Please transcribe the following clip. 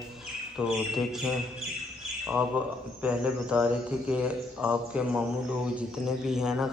तो देखें, आप पहले बता रहे थे कि आपके मामू लोग जितने भी हैं ना।